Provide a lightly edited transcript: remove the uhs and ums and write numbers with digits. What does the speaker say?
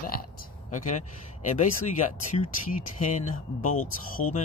That, okay? And basically you got two T10 bolts holding.